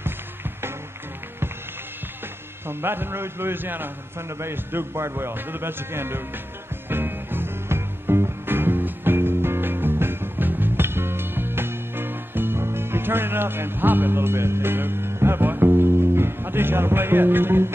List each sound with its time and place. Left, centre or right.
2.7 s a man's voice: right
4.4 s a man's voice: right
6.9 s music: right